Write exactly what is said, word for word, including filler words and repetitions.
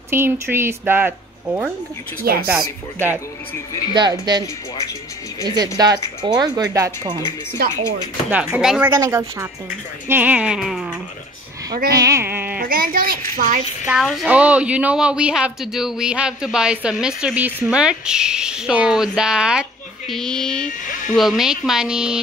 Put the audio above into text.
Team trees dot org? Yes. Dot, dot, dot, then is it dot org or dot com? Dot org. And then Dot org. we're gonna go shopping. Yeah. We're gonna we're gonna donate five thousand. Oh, you know what we have to do? We have to buy some Mister Beast merch so that he will make money.